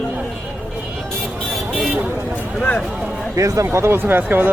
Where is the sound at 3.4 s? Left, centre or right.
Right.